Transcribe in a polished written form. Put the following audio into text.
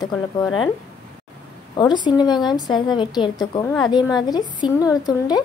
எடுத்துக்கொள்ள போகிறேன். ஒரு சின்ன வெங்காயம் ஸ்லைஸாக வெட்டி எடுத்துக்கோங்க. அதே மாதிரி சின்ன ஒரு துண்டு.